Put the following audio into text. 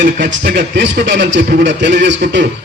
ఖచ్చితంగా తీసుకుంటానని చెప్పి కూడా తెలియజేసుకుంటూ.